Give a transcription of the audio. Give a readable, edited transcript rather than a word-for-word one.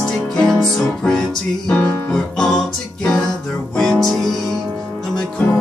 And so pretty, we're all together witty. The McCoy.